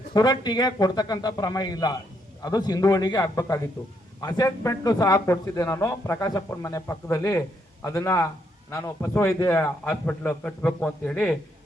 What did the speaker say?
ಕುರಟ್ಟಿಗೆ ಕೊಡ್ತಕ್ಕಂಥ ಪ್ರಮೇಯ ಇಲ್ಲ, ಅದು ಸಿಂಧುವಳ್ಳಿಗೆ ಆಗ್ಬೇಕಾಗಿತ್ತು. ಅಸೆಸ್ಮೆಂಟ್ನು ಸಹ ಕೊಡಿಸಿದ್ದೆ ನಾನು ಪ್ರಕಾಶಪ್ಪನ ಮನೆ ಪಕ್ಕದಲ್ಲಿ. ಅದನ್ನ ನಾನು ಪಶುವೈದ್ಯ ಹಾಸ್ಪಿಟ್ಲ್ ಕಟ್ಟಬೇಕು ಅಂತೇಳಿ.